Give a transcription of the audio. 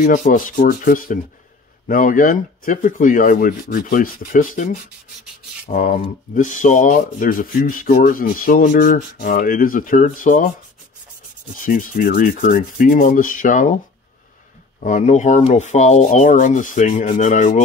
Clean up a scored piston. Now again, typically I would replace the piston. This saw, there's a few scores in the cylinder. It is a turd saw. It seems to be a reoccurring theme on this channel. No harm, no foul. I want to run this thing and then I will.